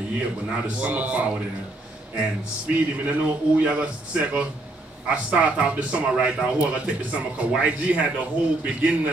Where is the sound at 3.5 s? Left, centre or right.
Right.